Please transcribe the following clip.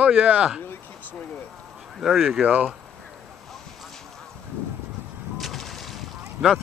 Oh yeah. Really keep swinging it. There you go. Nothing.